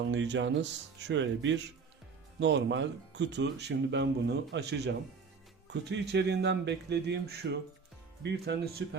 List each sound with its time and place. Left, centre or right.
0.0 s speech: right